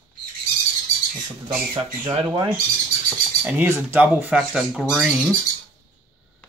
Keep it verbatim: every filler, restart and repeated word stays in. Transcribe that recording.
We'll put the double factor jade away. And here's a double factor green.